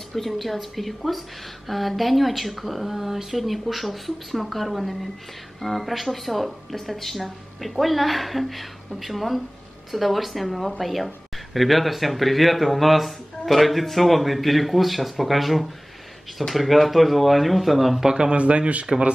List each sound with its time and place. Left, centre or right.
0.1 s speech: centre
18.0 s speech: centre
18.3 s speech: right